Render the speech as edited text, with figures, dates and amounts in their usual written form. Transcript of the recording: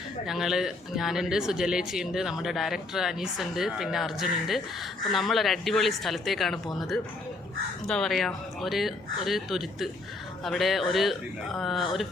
ഞാനുണ്ട്, സുജലേച്ചിയുണ്ട്, നമ്മുടെ ഡയറക്ടർ അനീസ് ഉണ്ട്, പിന്നെ അർജുനുണ്ട്. അപ്പോൾ നമ്മളൊരു അടിപൊളി സ്ഥലത്തേക്കാണ് പോകുന്നത്. എന്താ പറയുക, ഒരു തുരുത്ത്. അവിടെ ഒരു